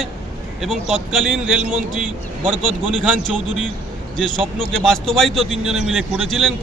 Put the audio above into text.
এবং তৎকালীন রেলমন্ত্রী বরকত গনি খান চৌধুরীর যে স্বপ্নকে বাস্তবায়িত তিনজনে মিলে করেছিলেন।